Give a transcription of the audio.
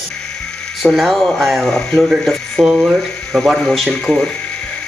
So now I have uploaded the forward robot motion code.